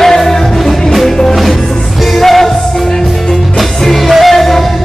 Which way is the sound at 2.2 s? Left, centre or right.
Centre.